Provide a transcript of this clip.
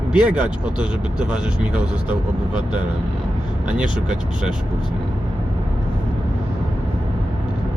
Ubiegać o to, żeby towarzysz Michał został obywatelem, no, a nie szukać przeszkód. No.